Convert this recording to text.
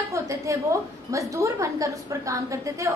होते थे वो मजदूर बनकर उस पर काम करते थे।